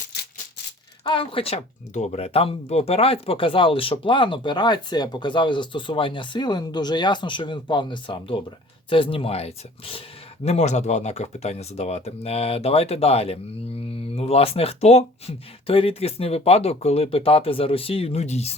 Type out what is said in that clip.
А, хоча б добре, там операція, показали, що план, операція, показали застосування сили, ну дуже ясно, що він впав не сам. Добре, це знімається. Не можна два однакових питання задавати. Давайте далі. Ну, власне, хто? Той рідкісний випадок, коли питати за Росію, ну дійсно.